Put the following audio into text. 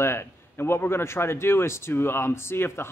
And what we're going to try to do is to see if the